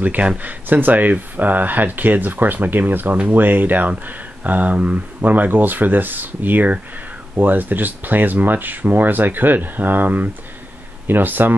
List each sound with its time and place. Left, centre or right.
0.0 s speech: right